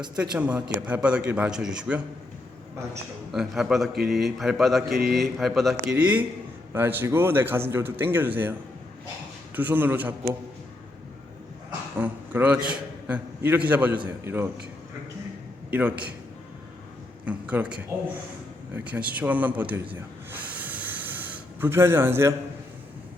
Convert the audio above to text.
스트레치 한번 할게요. 발바닥끼리 맞춰주시고요. 맞추라고. 네, 발바닥끼리, 발바닥끼리, 발바닥끼리 맞추고 내 가슴 쪽으로 뚝 당겨주세요. 두 손으로 잡고. 그렇지. 네, 이렇게 잡아주세요. 이렇게. 이렇게? 이렇게. 응, 그렇게. 어우. 이렇게 한 10초간만 버텨주세요. 불편하지 않으세요?